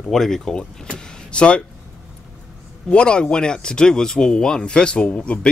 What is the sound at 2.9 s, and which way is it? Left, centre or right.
Speech, left.